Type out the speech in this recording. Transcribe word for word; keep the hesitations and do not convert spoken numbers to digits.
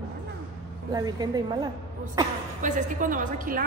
La Virgen de Imala. O sea, pues es que cuando vas aquí la